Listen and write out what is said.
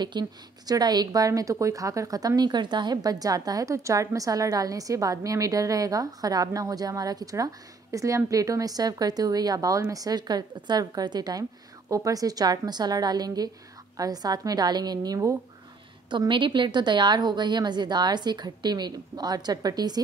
लेकिन खिचड़ा एक बार में तो कोई खाकर ख़त्म नहीं करता है, बच जाता है। तो चाट मसाला डालने से बाद में हमें डर रहेगा ख़राब ना हो जाए हमारा खिचड़ा, इसलिए हम प्लेटों में सर्व करते हुए या बाउल में सर्व करते टाइम ऊपर से चाट मसाला डालेंगे और साथ में डालेंगे नींबू। तो मेरी प्लेट तो तैयार हो गई है, मज़ेदार सी खट्टी मीठी और चटपटी सी।